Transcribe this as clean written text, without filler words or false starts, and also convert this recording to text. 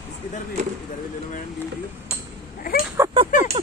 इधर भी ले लो मैडम वीडियो।